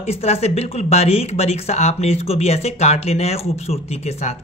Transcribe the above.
इस तरह से बिल्कुल बारीक बारीक सा आपने इसको भी ऐसे काट लेना है खूबसूरती के साथ।